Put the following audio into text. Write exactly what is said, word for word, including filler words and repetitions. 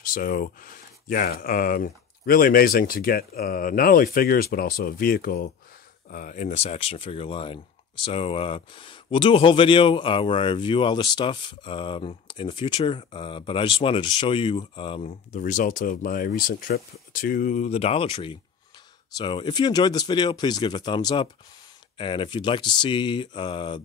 So yeah, um, really amazing to get uh, not only figures, but also a vehicle uh, in this action figure line. So uh, we'll do a whole video uh, where I review all this stuff um, in the future, uh, but I just wanted to show you um, the result of my recent trip to the Dollar Tree. So if you enjoyed this video, please give it a thumbs up. And if you'd like to see uh,